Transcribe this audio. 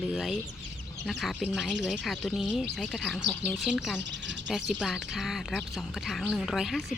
เลื้อย นะคะ เป็นไม้เลื้อยค่ะ ตัวนี้ใช้กระถาง 6 นิ้วเช่นกัน 80 บาทค่ะ รับ 2 กระถาง 150